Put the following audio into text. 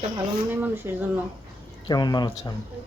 একটা ভালো মনের মানুষের জন্য। কেমন মানুষ চান?